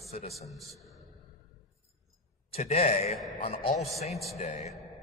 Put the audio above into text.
Citizens. Today, on All Saints' Day,